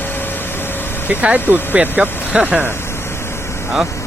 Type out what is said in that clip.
คล้ายๆตูดเป็ดครับ เอา